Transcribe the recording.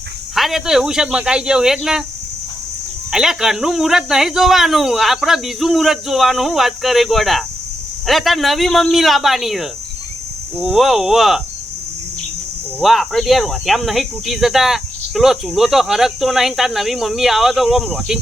હા રે, તો એવું છે, મકાઈ દેવું હેડ ને. અલ્યા, ઘરનું મુહૂર્ત નહીં જોવાનું, આપણે બીજું મુહૂર્ત જોવાનું. હું વાત કરે ગોડા? અરે, તાર નવી મમ્મી લાવવાની હે. ઓવો ઓવો ઓવો, આપણે બે રોત્યામ નહીં તૂટી જતા. પેલો ચૂલો તો હરકતો નહીં, તાર નવી મમ્મી આવે તો આમ રોતી.